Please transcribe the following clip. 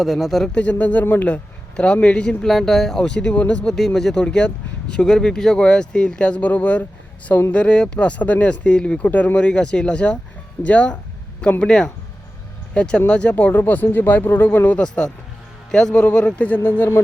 आता रक्तचंदन जर म्हटलं तर हा मेडिसिन प्लांट आहे, औषधी वनस्पती, म्हणजे थोडक्यात शुगर बीपीच्या गोळ्या असतील, त्याचबरोबर सौंदर्य प्रसाधने असतील, विको टर्मरिक असेल, अशा ज्या कंपन्या या चंदनाच्या पावडरपासून जे बाय प्रोडक्ट बनवत असतात. त्याचबरोबर रक्तचंदन जर.